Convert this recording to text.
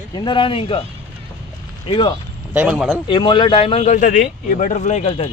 కింద రాని ఇంకా ఇగో. Diamond model. ఈ మోడల్ డైమండ్ కలుతుంది, ఈ బటర్ఫ్లై కలుతుంది.